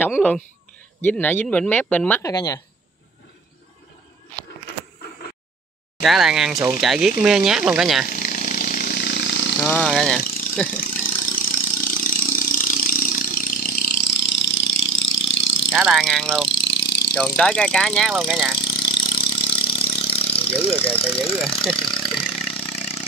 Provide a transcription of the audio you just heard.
Sống luôn. Dính nãy dính bên mép bên mắt rồi cả nhà. Cá đang ăn xuồng chạy riết mê nhát luôn cả nhà. Đó cả nhà. Cá đang ăn luôn. Xuồng tới cái cá nhát luôn cả nhà. Dữ rồi kìa, dữ rồi.